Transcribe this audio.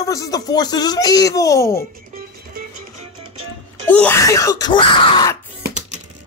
Versus the forces of evil! Wild Kratts!